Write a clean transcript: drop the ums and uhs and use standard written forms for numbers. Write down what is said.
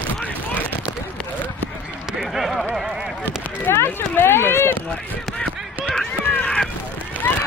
Yeah, Jermaine!